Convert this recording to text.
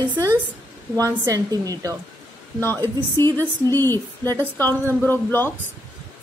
This is 1 centimeter. Now if we see this leaf, let us count the number of blocks.